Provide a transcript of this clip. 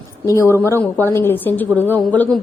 நீங்கள் ஒரு முறை உங்கள் குழந்தைங்களுக்கு செஞ்சு கொடுங்க, உங்களுக்கும்.